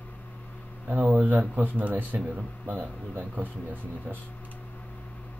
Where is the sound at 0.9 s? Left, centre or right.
Right.